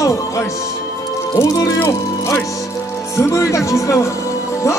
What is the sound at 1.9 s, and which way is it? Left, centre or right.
Speech, left.